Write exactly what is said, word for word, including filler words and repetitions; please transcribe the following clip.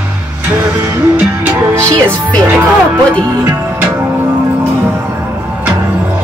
She is fit. Look at her body.